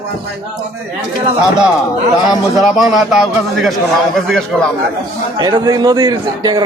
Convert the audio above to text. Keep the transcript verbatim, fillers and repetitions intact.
দাদা, দাম যারা বানায় তার কাছে জিজ্ঞেস করলাম, আমার কাছে জিজ্ঞেস করলাম। এটা দেখি নদীর ট্যাংরা।